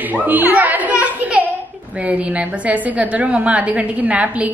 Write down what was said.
Very nice. बस ऐसे करते रहो, मम्मा आधे घंटे की नैप लेगी।